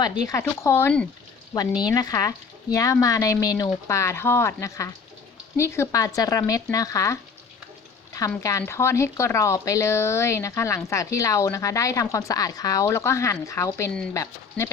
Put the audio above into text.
วัสดีค่ะทุกคน วันนี้นะคะย่ามาในเมนูปลาทอดนะคะ นี่คือปลาจระเม็ดนะคะ ทำการทอดให้กรอบไปเลยนะคะ หลังจากที่เรานะคะ ได้ทำความสะอาดเขาแล้วก็หั่นเขาเป็นแบบเนี่ย